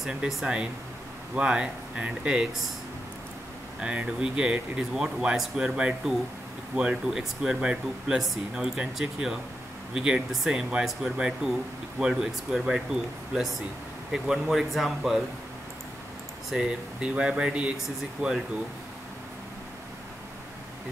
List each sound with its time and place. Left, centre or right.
0.0 s speech: centre
3.8 s speech: centre
16.4 s speech: centre
18.2 s speech: right